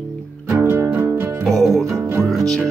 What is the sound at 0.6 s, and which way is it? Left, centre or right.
Music, right.